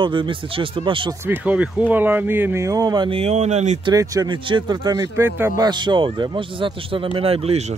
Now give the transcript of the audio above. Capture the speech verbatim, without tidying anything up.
Ovdje misle često baš od svih ovih uvala nije ni ova, ni ona, ni treća, ni četvrta, ni peta, baš ovdje. Možda zato što nam je najbliže.